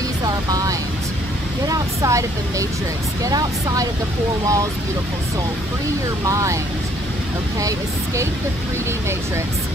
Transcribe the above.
Our mind. Get outside of the matrix. Get outside of the four walls, beautiful soul. Free your mind, okay? Escape the 3D matrix.